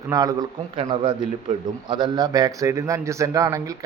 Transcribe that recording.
ആളുകൾക്കും കിണർ അതിൽ പെടും. അതല്ല ബാക്ക് സൈഡിൽ നിന്ന് 5 സെൻറ്റ് ആണെങ്കിൽ.